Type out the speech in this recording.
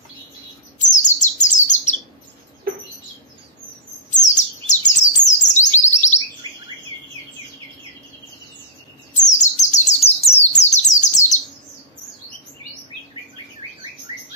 (no speech)